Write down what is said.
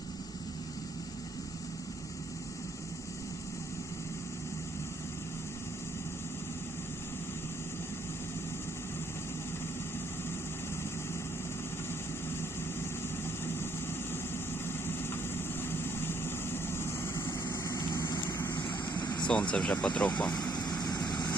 Сонце вже потроху.